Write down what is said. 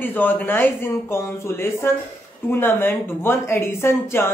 Is organized in consolation tournament one edition.